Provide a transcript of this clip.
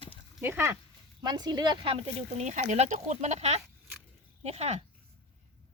นี่ค่ะ มันสีเลือดค่ะ มันจะอยู่ตรงนี้ค่ะ เดี๋ยวเราจะขุดมันนะคะ นี่ค่ะ